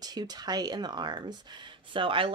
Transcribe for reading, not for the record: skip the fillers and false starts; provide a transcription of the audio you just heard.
too tight in the arms. So I